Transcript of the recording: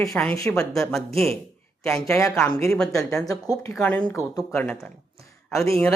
86 मध्ये त्यांच्या या कामगिरीबद्दल त्यांचं खूप ठिकाणाहून कौतुक करण्यात आलं. अगदी इंग्रज.